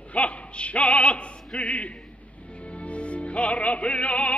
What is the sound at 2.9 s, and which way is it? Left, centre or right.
Music, left.